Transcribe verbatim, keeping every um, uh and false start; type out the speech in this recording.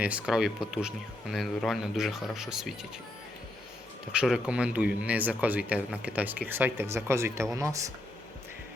Яскраві, потужні. Вони реально дуже хорошо світять. Так що рекомендую, не заказуйте на китайських сайтах, заказуйте у нас.